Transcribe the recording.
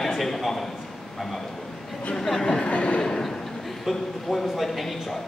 I can say with confidence, my mother would. But the boy was like any child.